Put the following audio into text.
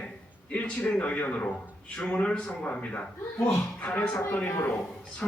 일치된 의견으로 주문을 선고합니다. 탄핵 사건이므로.